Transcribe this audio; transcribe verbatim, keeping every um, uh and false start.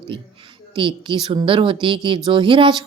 ती इतकी सुंदर होती की जोही राज.